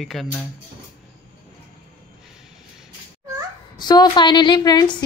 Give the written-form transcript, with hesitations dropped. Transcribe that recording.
करना है। So finally friends,